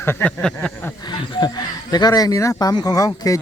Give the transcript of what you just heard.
แต่ก็แรงดีนะปั๊มของเขาเค